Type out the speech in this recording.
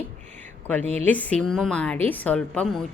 ಕೊನೆಯಲ್ಲಿ ಸಿಮ್ ಮಾಡಿ ಸ್ವಲ್ಪ.